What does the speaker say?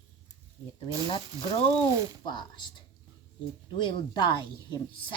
It will not grow fast. It will die himself.